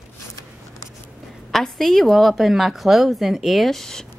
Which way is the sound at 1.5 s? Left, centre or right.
Centre.